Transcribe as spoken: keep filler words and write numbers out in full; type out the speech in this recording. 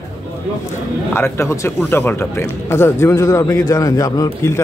আর একটা হচ্ছে উল্টাপাল্টা প্রেম। আচ্ছা জীবন চৌধুরী, আপনি কি জানেন যে আপনার ফিল্টার